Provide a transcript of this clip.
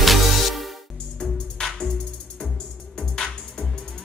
(no speech)